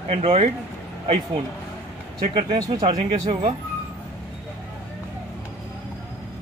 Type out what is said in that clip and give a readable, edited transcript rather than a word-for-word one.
Android, iPhone. Check करते हैं इसमें चार्जिंग कैसे होगा।